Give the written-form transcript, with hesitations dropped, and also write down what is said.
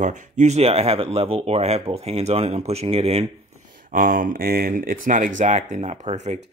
Usually I have it level, or I have both hands on it and I'm pushing it in. And it's not exact and not perfect.